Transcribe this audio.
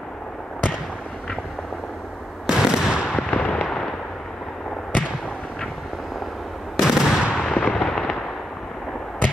(no speech)